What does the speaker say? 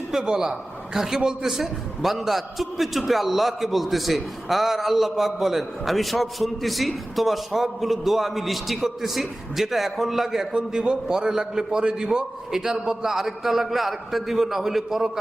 চুপে বলা কাকে বলতেছে? বান্দা চুপে চুপে আল্লাহকে বলতেছে। আর আল্লাহ পাক বলেন, আমি সব শুনতেছি, তোমার সবগুলো দোয়া আমি লিস্টি করতেছি, যেটা এখন লাগে এখন দিব, পরে লাগলে পরে দিব, এটার বদলা আরেকটা লাগলে আরেকটা দিব, না হলে পরকাল।